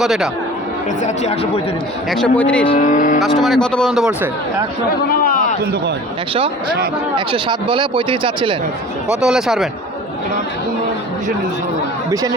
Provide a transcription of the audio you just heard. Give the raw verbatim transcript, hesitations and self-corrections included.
কত এটা? চাচ্ছি একশো পঁয়ত্রিশ। একশো পঁয়ত্রিশ। কাস্টমারে কত পর্যন্ত বলছে? একশো পর্যন্ত কয়। একশো একশো সাত বলে পঁয়ত্রিশ চাচ্ছিলেন। কত হলে ছাড়বেন? এটা পনেরো বিশের নিচে ছাড়বো। বিশের।